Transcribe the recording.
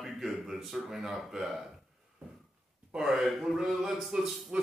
Be good, but it's certainly not bad. All right, well, let's.